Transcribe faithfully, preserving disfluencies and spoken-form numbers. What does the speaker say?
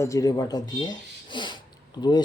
জিরে বাটা দিয়ে রয়ে।